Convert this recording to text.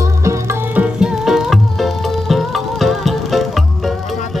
(no speech)